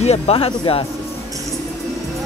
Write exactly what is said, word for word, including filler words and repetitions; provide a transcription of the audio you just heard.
Aqui é Barra do Garças.